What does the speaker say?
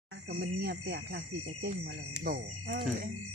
ក៏មិនងាប់ទេ អាខ្លះគេจะចេញមកเลย ដូ เออ